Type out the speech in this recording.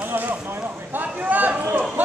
Pop your arms.